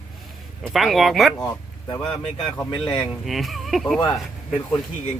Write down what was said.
ฟังออกหมด ฟังออก แต่ว่าไม่กล้าคอมเมนต์แรง เพราะว่าเป็นคนขี้เกรง